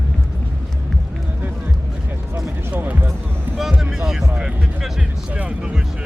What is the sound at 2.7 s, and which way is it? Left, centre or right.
Music, right.